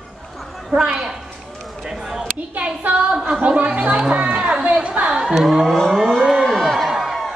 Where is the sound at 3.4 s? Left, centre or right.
Right.